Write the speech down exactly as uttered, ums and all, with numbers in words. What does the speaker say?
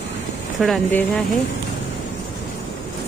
थोड़ा अंधेरा है।